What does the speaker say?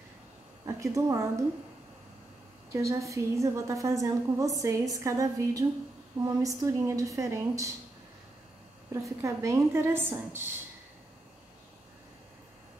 Aqui do lado, que eu já fiz, eu vou estar fazendo com vocês, cada vídeo uma misturinha diferente, pra ficar bem interessante.